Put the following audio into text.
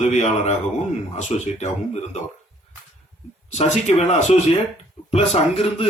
உதவியாளராகவும் அசோசியேட்டாகவும் இருந்தவர். சசிக்கு வேலை associate plus அங்கிருந்து.